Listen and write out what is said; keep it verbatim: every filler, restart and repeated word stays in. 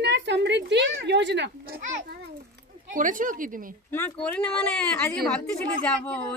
সমৃদ্ধি যোজনা। করেছো কি তুমি? না, করিনি, মানে আজকে ভাবতেছিলি যাবো।